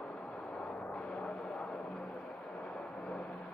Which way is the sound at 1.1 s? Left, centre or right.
Centre.